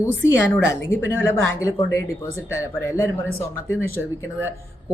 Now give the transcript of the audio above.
Use ചെയ്യാനൂടെ, അല്ലെങ്കിൽ പിന്നെ വല്ല ബാങ്കിൽ കൊണ്ടുപോയി ഡിപ്പോസിറ്റ് ആയാൽ പോരെ. എല്ലാവരും പറയും സ്വർണ്ണത്തിൽ നിക്ഷേപിക്കുന്നത്.